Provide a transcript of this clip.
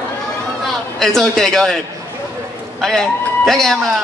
It's okay, go ahead. Okay, các em.